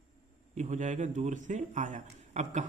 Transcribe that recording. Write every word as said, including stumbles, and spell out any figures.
ये हो जाएगा दूर से आया। अब कहाँ।